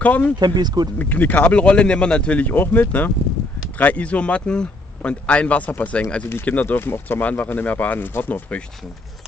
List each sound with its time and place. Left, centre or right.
0.0 s speech: centre
0.4 s speech: right
0.9 s speech: left